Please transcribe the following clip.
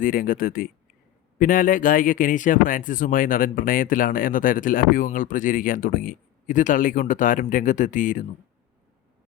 രംഗത്തെത്തി. പിന്നാലെ ഗായിക കെനീഷ ഫ്രാൻസിസുമായി നടൻ പ്രണയത്തിലാണ് എന്ന തരത്തിൽ അഭ്യൂഹങ്ങൾ പ്രചരിക്കാൻ തുടങ്ങി. ഇത് തള്ളിക്കൊണ്ട് താരം രംഗത്തെത്തിയിരുന്നു.